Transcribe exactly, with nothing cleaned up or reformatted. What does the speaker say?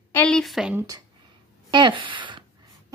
Elephant. F.